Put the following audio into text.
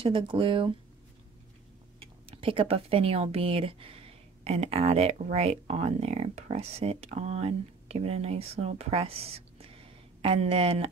To the glue, pick up a finial bead and add it right on there. Press it on, give it a nice little press, and then